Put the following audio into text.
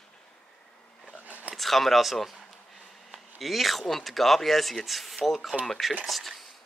Jetzt kann man also, ich und Gabriel sind jetzt vollkommen geschützt.